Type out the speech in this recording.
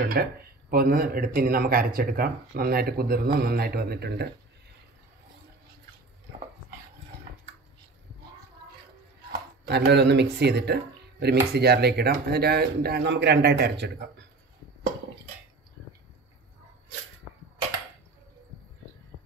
അപ്പോൾ ഒന്ന് എടുത്തിനി നമുക്ക് അരച്ചെടുക്കാം. നന്നായിട്ട് കുതിർന്ന് നന്നായിട്ട് വന്നിട്ടുണ്ട്. നല്ലപോലെ ഒന്ന് മിക്സ് ചെയ്തിട്ട് ഒരു മിക്സി ജാറിലേക്ക് ഇടാം. എന്നിട്ട് നമുക്ക് രണ്ടായിട്ട് അരച്ചെടുക്കാം.